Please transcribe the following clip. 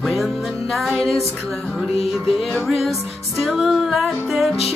When the night is cloudy, there is still a light that